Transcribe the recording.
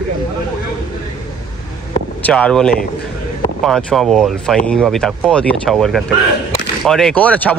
4 ball 1, पांचवा ball. Faheem अभी तक बहुत ही अच्छा ओवर करते हुए और एक और अच्छा।